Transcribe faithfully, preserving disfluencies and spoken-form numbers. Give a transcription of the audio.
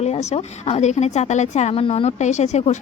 আসো। আমাদের এখানে চাতাল আছে, আর আমার ননদটা এসেছে ঘোষ।